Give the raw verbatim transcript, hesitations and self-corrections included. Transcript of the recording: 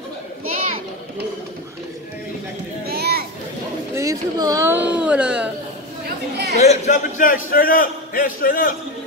Dad. Dad. Leave him alone. Straight up, jumping jack, straight up. Hands straight up.